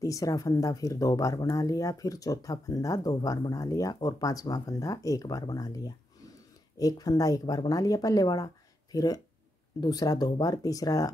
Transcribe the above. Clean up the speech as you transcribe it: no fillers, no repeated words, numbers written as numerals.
तीसरा फंदा फिर दो बार बना लिया, फिर चौथा फंदा दो बार बना लिया और पांचवा फंदा एक बार बना लिया। एक फंदा एक बार बना लिया पहले वाला, फिर दूसरा दो बार, तीसरा।